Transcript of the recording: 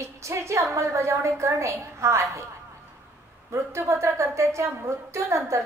इच्छेची अंमलबजावणी करणे हा आहे. मृत्यूपत्रकर्त्याच्या मृत्यूनंतर.